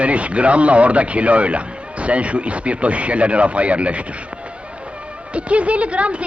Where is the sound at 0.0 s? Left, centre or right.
Right.